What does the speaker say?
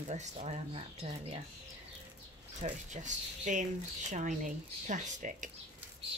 Canvas that I unwrapped earlier. So it's just thin, shiny plastic.